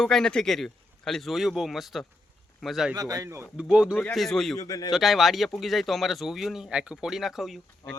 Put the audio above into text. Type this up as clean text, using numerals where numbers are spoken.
એવું કઈ નથી કર્યું, ખાલી જોયું, બહુ મસ્ત મજા આવી જોવાની. બહુ દૂરથી જોયું તો કાંઈ વાડીએ પૂગી જાય તો અમારે જોવ્યું નહીં, આખું ફોડી નાખવ્યું.